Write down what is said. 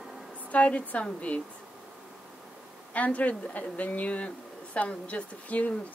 Started some beat, entered the new, some just a few.